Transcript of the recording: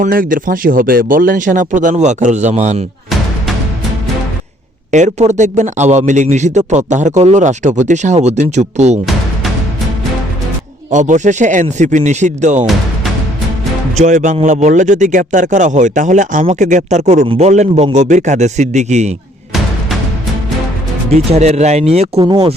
সমন্বয়কদের ফাঁসি হবে, বললেন সেনাপ্রধান ওয়াকারুজ্জামান। এরপর দেখবেন আওয়ামী লীগ নিষিদ্ধ প্রত্যাহার করল রাষ্ট্রপতি শাহাবুদ্দিন চুপ্পু। অবশেষে এনসিপি নিষিদ্ধ। জয় বাংলা বললে যদি গ্রেপ্তার করা হয় তাহলে আমাকে গ্রেপ্তার করুন, বললেন বঙ্গবীর কাদের সিদ্দিকী। বিচারের রায় নিয়ে কোনো